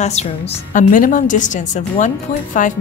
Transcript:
Classrooms, a minimum distance of 1.5